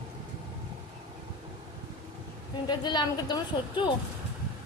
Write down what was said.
Printer দিলে আমাকে তোমার শত্রু?